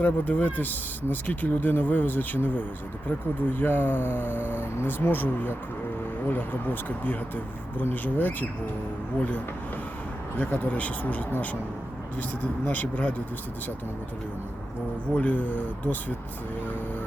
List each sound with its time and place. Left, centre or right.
0.0 s speech: left
10.3 s speech: left
15.1 s speech: left